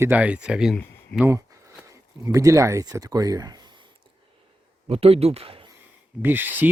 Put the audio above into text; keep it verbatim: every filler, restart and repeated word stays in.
Кидається він, ну, виділяється такою. Бо той дуб більш сірий.